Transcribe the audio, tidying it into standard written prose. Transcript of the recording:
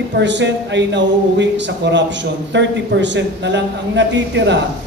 Percent ay nauuwi sa corruption, 30% na lang ang natitira.